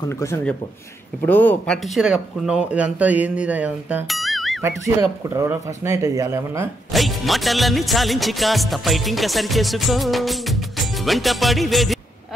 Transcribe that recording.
కొన్ని క్వశ్చన్లు చెప్పు. ఇప్పుడు పట్టు చీర కప్పుకున్నావు, ఇదంతా ఏంది? ఇదంతా పట్టు చీర కప్పుకుంటారు ఎవరైనా ఫస్ట్ నైట్ చేయాలి ఏమన్నా? మాటలన్నీ చాలించి కాస్త ఫైటింగ్ సరి చేసుకో, వెంటపడి వేధి.